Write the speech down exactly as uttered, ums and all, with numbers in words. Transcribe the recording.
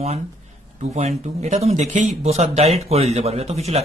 One two point two এটা তুমি দেখেই বসা ডাইরেক্ট করে দিতে পারবে, এত কিছু।